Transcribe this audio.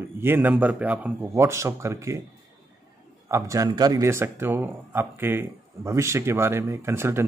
ये नंबर पे आप हमको व्हाट्सअप करके आप जानकारी ले सकते हो आपके भविष्य के बारे में, कंसल्टेंट।